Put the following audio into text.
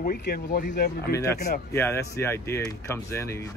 Weekend with what he's able to do picking up. Yeah, that's the idea. He comes in and he